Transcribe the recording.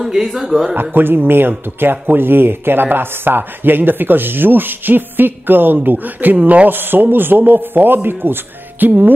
Gays agora, né? Acolhimento, quer acolher, quer abraçar, e ainda fica justificando que nós somos homofóbicos, que